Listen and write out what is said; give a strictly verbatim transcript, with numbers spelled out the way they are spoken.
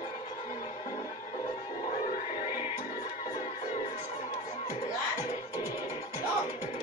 No.